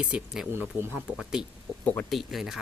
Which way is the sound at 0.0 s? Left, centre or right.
Centre.